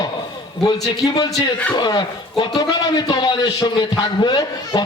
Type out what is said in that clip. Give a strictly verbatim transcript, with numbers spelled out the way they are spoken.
বলছে কি বলছে, কতকাল আমি তোমাদের সঙ্গে থাকবো?